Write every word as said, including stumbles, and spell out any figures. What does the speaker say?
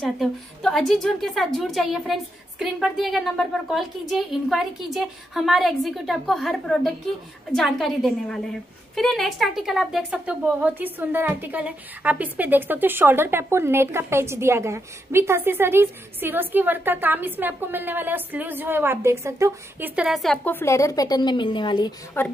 चाहते हो तो अजीत जोन के साथ जुड़ जाइए फ्रेंड्स। स्क्रीन पर दिए गए नंबर पर कॉल कीजिए, इंक्वायरी कीजिए, हमारे एग्जीक्यूटिव आपको हर प्रोडक्ट की जानकारी देने वाले हैं। फिर ये नेक्स्ट आर्टिकल आप देख सकते हो, बहुत ही सुंदर आर्टिकल है। आप इस पे देख सकते हो शोल्डर पे आपको नेट का पैच दिया गया है with accessories, Swarovski work का काम इसमें आपको मिलने वाला है। स्लीव्स जो है वो आप देख सकते हो इस तरह से आपको फ्लेयर पैटर्न में मिलने वाली है। और।